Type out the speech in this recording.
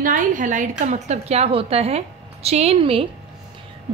Vinyl halide का मतलब क्या होता है, चेन में।